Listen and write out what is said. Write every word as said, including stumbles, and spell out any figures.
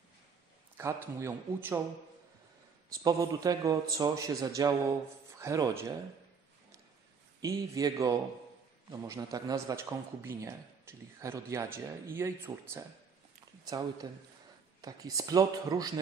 Kat mu ją uciął z powodu tego, co się zadziało w Herodzie i w jego, no można tak nazwać, konkubinie, czyli Herodiadzie i jej córce. Cały ten taki splot różnych